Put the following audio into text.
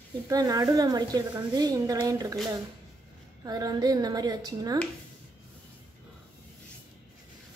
இப்போ நடுவில் மடிக்கிறதுக்கு வந்து இந்த லைன் இருக்குல்ல, அதில் வந்து இந்த மாதிரி வச்சிங்கன்னா.